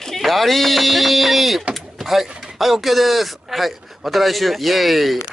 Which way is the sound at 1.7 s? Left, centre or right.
Centre.